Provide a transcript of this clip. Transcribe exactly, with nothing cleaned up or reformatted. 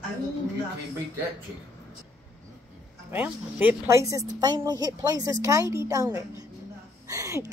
Ooh, you can't beat that chicken. Well, if it pleases the family, it pleases Katie, don't it?